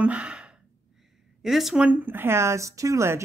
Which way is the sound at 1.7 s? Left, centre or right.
Centre.